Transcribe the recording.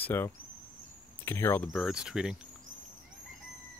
So you can hear all the birds tweeting.